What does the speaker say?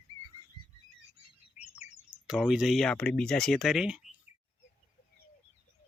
તો હવે જઈએ આપણે બીજા ખેતરે.